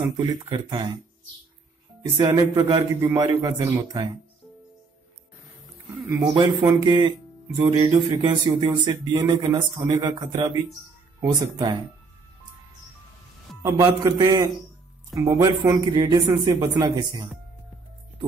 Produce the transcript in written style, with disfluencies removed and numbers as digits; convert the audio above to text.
संतुलित करता है। इससे अनेक प्रकार की बीमारियों का जन्म होता है। मोबाइल फोन के जो रेडियो फ्रिक्वेंसी होती है उससे डीएनए के नष्ट होने का खतरा भी हो सकता है। अब बात करते हैं मोबाइल फोन की रेडिएशन से बचना कैसे है। तो